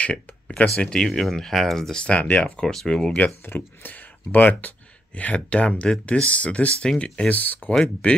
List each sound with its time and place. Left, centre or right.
0.0 s speech: centre
2.6 s speech: centre
3.4 s speech: left
7.7 s speech: centre